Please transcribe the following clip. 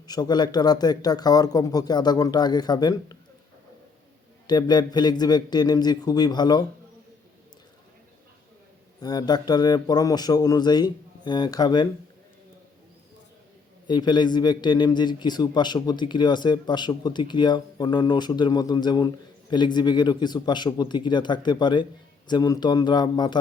সকালে একটা, রাতে একটা, খাওয়ার কমপক্ষে আধা ঘন্টা আগে খাবেন। ট্যাবলেট ফ্লেক্সিব্যাক 10 mg খুবই ভালো। ডাক্তারের পরামর্শ অনুযায়ী খাবেন। এই ফ্লেক্সিব্যাক 10 mg-র কিছু পার্শ্ব প্রতিক্রিয়া আছে। পার্শ্ব প্রতিক্রিয়া অন্যান্য ওষুধের মতন, যেমন ফ্লেক্সিব্যাকেরও কিছু পার্শ্ব প্রতিক্রিয়া থাকতে পারে, যেমন তন্দ্রা, মাথা।